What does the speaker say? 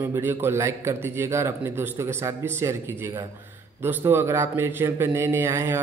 Video को like कर दीजिएगा और अपने दोस्तों के साथ भी शेयर कीजिएगा। दोस्तों, अगर आप मेरे चैनल पर नए नए आए हैं।